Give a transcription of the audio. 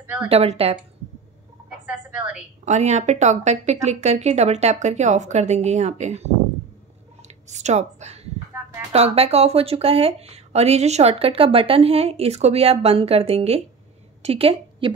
Double tap, और यहाँ पे टॉकबैक पे क्लिक करके डबल टैप करके ऑफ कर देंगे। यहाँ पे stop, talkback of हो चुका है। और ये जो शॉर्टकट का बटन है इसको भी आप बंद कर देंगे, ठीक है। ये।